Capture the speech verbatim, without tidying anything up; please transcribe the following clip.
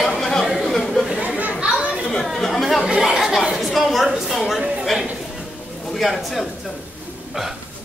I'm gonna help you. Come here, come here, come here. Come here, come here. I'm gonna help you. Watch, watch. It's gonna work. It's gonna work. Ready? But we gotta tell it, tell it.